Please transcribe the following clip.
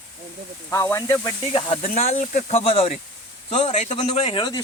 ಹಾ, ಒಂದೇ ಬಡ್ಡಿಗೆ 14 ಕಬ್ಬು ಅದಾವ್ರಿ. ಸೊ ರೈತ ಬಂಧುಗಳೇ, ಹೇಳೋದು.